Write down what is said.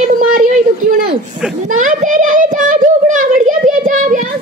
बमारी होई तुकी हून। ना तेरे आह्ली चाह् चूह् बना बड़िया, पिया चाह् ब्याह।